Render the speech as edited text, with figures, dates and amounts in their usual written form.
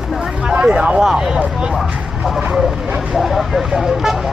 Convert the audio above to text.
Hey, wow.